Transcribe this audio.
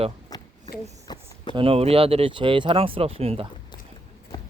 저는 우리 아들이 제일 사랑스럽습니다.